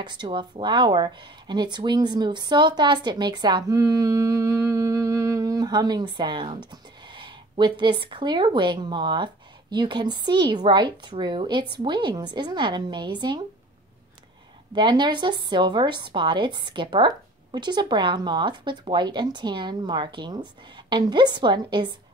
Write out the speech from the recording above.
Next to a flower, and its wings move so fast it makes a humming sound. With this clearwing moth, you can see right through its wings. Isn't that amazing? Then there's a silver spotted skipper, which is a brown moth with white and tan markings. And this one is